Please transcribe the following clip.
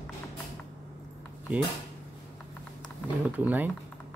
Okay, 0 to 9.